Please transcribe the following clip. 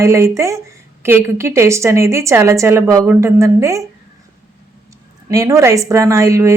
Oil అయితే కేకుకి taste అనేది చాలా చాలా బాగుంటుందండి. నేను rice bran oil.